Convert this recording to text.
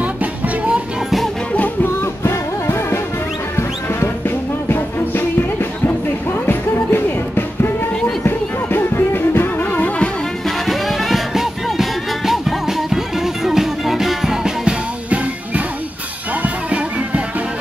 Și orchestră minunată. Vă spun azi, vă spun și ieri, muzicanți carabinieri, că le-au scris la terminat. Mai cântă fanfara, de răsună toată țara, ia un mai, fanfara de.